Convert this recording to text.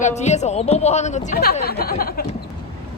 그러니까 뒤에서 어버버 하는 거 찍었어야 했는데.